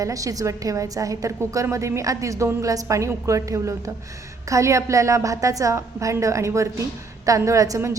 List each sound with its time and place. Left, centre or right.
0.0 s a woman's voice: right